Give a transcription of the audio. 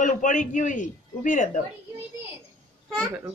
ઓલું પડી ગયું ઈ ઊભી રે દઉં.